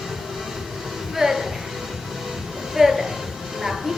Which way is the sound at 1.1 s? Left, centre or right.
Centre.